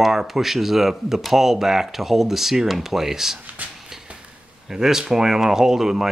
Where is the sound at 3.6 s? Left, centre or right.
Right.